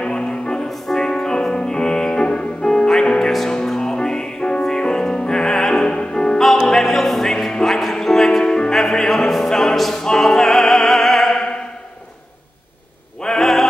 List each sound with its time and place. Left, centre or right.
0.0 s music: left
10.0 s opera: centre
13.2 s a sound: centre